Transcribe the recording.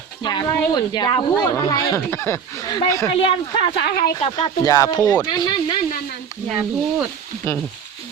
อย่าพูด อย่าพูดอะไร ไปเรียนภาษาไทยกับการ์ตูน อย่าพูด นั่นนั่นนั่นนั่นนั่นอย่าพูด อืม